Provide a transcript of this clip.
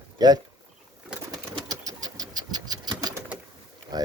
Gel.